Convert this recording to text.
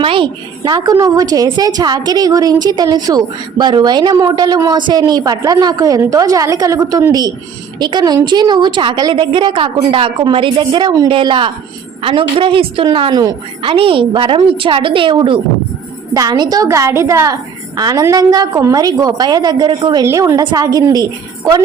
నాకు నువ్వు చేసే చాకిరీ గురించి తెలుసు. బరువైన మూటలు మోసే నీ పట్ల నాకు ఎంతో జాలి కలుగుతుంది. ఇక నుంచి నువ్వు చాకలి దగ్గర కాకుండా కుమ్మరి దగ్గర ఉండేలా అనుగ్రహిస్తున్నాను అని వరం ఇచ్చాడు దేవుడు. దానితో గాడిద ఆనందంగా కుమ్మరి గోపయ్య దగ్గరకు వెళ్ళి ఉండసాగింది.